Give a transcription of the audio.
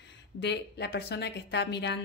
de la persona que está mirando.